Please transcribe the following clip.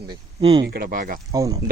ఇక్కడ బాగా. అవును.